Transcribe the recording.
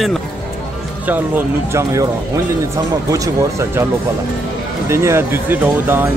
ཤར་ལྷོ་ནུབ་བྱང་ཡོད་ར། འོན་ཏེ་ནི་ཚང་མ་སྒོ་ཕྱེ་དགོས་ས་ཇ་ལོ་པ་ལ། དེ་ནས་བདུད་རྩི་འདྲ་བོ་དང་།